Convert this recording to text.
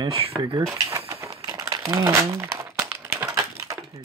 Figure. And